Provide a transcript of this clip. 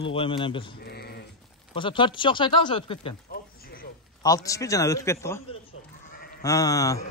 Кой менен бир. Ошо төрт тиш окшойт, а ошо өтүп кеткен. Алты тишпи, жана өтүп кетти го.